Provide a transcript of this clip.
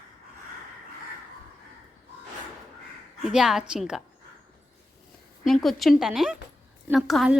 ఇది ఆర్చ్. ఇంకా నేను కూర్చుంటానే, నా కాళ్ళు.